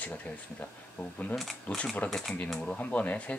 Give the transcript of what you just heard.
되어 있습니다. 이 부분은 노출 브라케팅 기능으로 한 번에 세